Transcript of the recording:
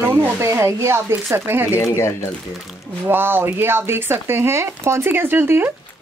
होते हैं, ये आप देख सकते हैं। गैस डलती है। वाह, ये आप देख सकते हैं। कौन सी गैस डलती है?